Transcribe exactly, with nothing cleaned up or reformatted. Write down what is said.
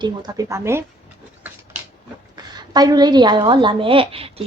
ကိုသွားပြပါမယ်။ Pile two လေးတွေကရောလာမဲ့ဒီ